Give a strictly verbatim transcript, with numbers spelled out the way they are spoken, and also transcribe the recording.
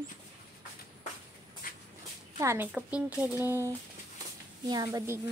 यो हामीहरूको पिङ खेल्ने। यहाँ अब।